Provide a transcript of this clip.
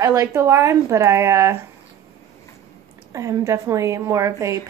I like the lime, but I'm definitely more of a